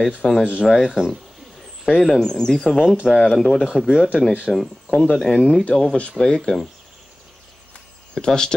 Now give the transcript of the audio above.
Van het zwijgen. Velen die verwond waren door de gebeurtenissen konden er niet over spreken. Het was te